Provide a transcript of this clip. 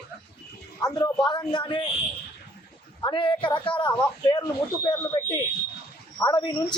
అందులో భాగంగానే అనేక రకాల పేర్లు, ముద్దు పేర్లు పెట్టి అడవి నుంచి.